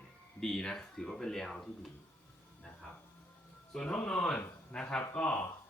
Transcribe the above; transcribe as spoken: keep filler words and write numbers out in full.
ดีนะ ถือว่าเป็น layout ที่ดี นะครับ ส่วนห้องนอนนะครับก็